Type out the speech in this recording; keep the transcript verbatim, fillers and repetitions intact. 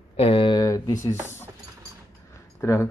Uh, this is the